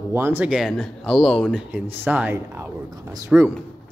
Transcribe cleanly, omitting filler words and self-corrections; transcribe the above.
Once again, alone inside our classroom.